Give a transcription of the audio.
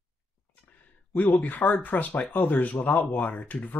We will be hard pressed by others without water to